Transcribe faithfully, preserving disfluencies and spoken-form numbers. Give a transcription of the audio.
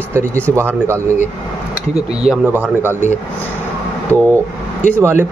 इस तरीके से बाहर निकाल देंगे, ठीक है। तो ये हमने बाहर निकाल दी है। तो इस वाले।